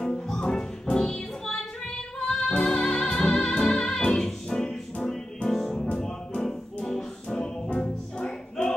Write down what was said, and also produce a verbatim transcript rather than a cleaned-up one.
He's wondering why. She's really so wonderful, so. Short? No!